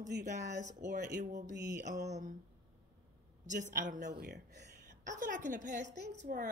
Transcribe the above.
You guys, or it will be just out of nowhere. I feel like in the past things were